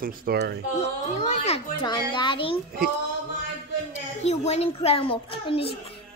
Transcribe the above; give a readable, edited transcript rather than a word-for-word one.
Story. You know what's not done, Daddy? Oh my goodness. He went incredible. And his.